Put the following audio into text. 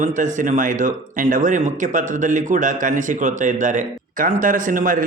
Cinema ಇದು. And ಅವರೇ ಮುಖ್ಯ ಪಾತ್ರದಲ್ಲಿ ಕೂಡ ಕಾಣಿಸಿಕೊಳ್ತಾ ಇದ್ದಾರೆ. ಕಾಂತಾರ ಸಿನಿಮಾ.